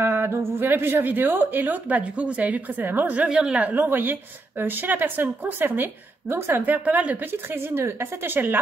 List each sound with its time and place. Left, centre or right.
0.0 s speech: right
3.3 s a woman's voice: centre
3.7 s speech: right